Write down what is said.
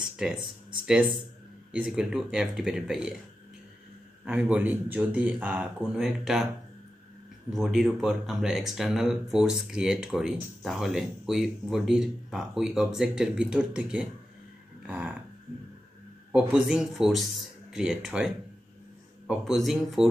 Stress. Stress is equal to F divided by A. আমি বলি, যদি কোনো একটা বডির উপর আমরা external force create করি, তাহলে ওই বডির বা ওই অবজেক্টের ভিতর থেকে opposing force create হয়। Opposing force.